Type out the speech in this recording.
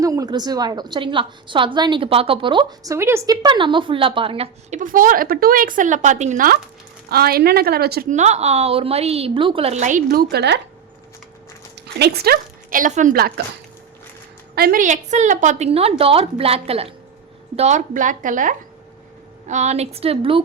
உங்களுக்கு ரிசீவ் ஆகிடும், சரிங்களா? ஸோ அதுதான் இன்றைக்கி பார்க்க போகிறோம். So video skip பண்ணாமல் ஃபுல்லாக பாருங்கள். இப்போ 2XLல பார்த்தீங்கன்னா என்னென்ன கலர் வச்சுருக்குன்னா, ஒரு மாதிரி blue colour, light blue colour, next elephant black. அதேமாதிரி எக்ஸ்எல்ல பார்த்தீங்கன்னா dark black colour, dark black colour, next blue.